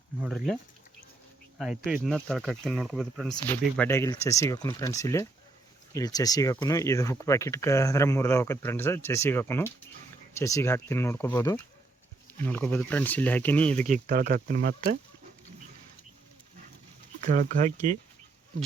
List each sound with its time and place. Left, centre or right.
0.2 s speech: centre
13.8 s speech: right
17.2 s speech: right